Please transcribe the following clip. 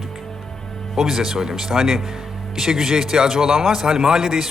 O bize söylemişti. Hani işe güce ihtiyacı olan varsa hani mahallede iş.